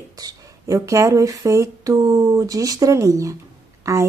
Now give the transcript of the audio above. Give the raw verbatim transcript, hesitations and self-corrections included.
Eu quero o efeito de estrelinha. Aí,